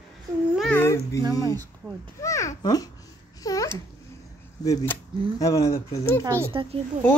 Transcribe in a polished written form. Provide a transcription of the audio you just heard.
Baby. Mama is cold. Huh? Baby, I have another present for you. Sitaki.